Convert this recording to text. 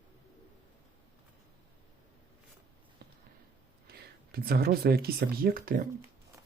Під загрозою якісь об'єкти.